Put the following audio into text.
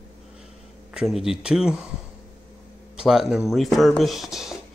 Trinity 2 Platinum refurbished.